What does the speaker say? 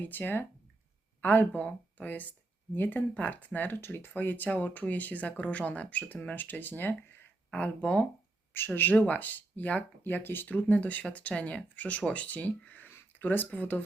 Albo to jest nie ten partner, czyli Twoje ciało czuje się zagrożone przy tym mężczyźnie, albo przeżyłaś jakieś trudne doświadczenie w przeszłości, które spowodowało,